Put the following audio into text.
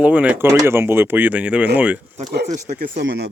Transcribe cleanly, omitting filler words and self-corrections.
Половини короєдом були поїдені, диви, нові. Так оце ж таке саме.